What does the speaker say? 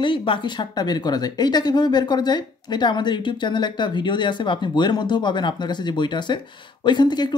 বাকি 7টা বের করা যায়। এইটা কীভাবে বের করা যায়, এটা আমাদের ইউটিউব চ্যানেলে একটা ভিডিও দেওয়া আছে, বা আপনি বইয়ের মধ্যেও পাবেন, আপনার কাছে যে বইটা আছে ওইখান থেকে একটু।